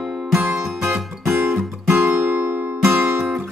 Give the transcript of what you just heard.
(no speech)